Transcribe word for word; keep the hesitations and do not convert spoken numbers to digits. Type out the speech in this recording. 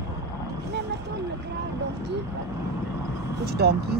देखने में तो लग रहा है डोंकी। कुछ डोंकीज।